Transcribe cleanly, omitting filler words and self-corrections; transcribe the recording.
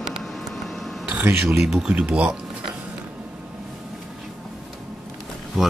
Très joli, beaucoup de bois. Voilà.